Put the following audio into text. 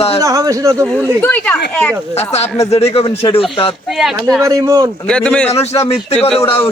যেটা হবে সেটা তো ভুলই। দুইটা এক। আচ্ছা, আপনি যেটাই করবেন সেটাই উস্তাদ। তাহলে এবার ইমন। কে তুমি? মানুষরা মিথ্যে করে ওরা।